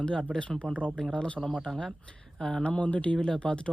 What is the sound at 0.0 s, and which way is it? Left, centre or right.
Speech, left.